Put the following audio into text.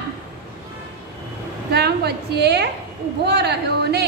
ગામ વચ્ચે ઊભો રહ્યો ને.